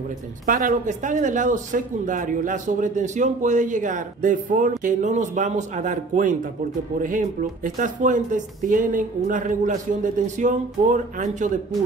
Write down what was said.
Para los que están en el lado secundario, la sobretensión puede llegar de forma que no nos vamos a dar cuenta, porque por ejemplo, estas fuentes tienen una regulación de tensión por ancho de pulso.